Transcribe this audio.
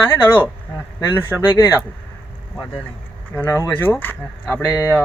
નાખે દડો. હા. એનું સ્ટમ્પ કરી નાખું. વાંધો નહીં. અને હું કશું આપણે.